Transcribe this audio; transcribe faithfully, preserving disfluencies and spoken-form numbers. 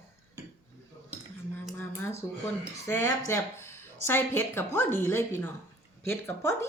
มามามาสู่คนแซ่บแซ่บใส่เผ็ดกับพอดีเลยพี่น้องเผ็ดกับพอดี.